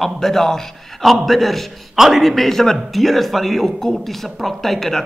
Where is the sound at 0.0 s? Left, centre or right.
Centre.